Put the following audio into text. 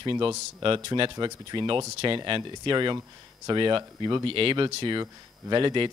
Between those two networks, between Gnosis Chain and Ethereum. So we will be able to validate.